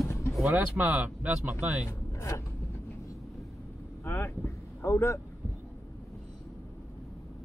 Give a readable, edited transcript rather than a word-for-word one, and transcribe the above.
Well, that's my thing. All right, hold up.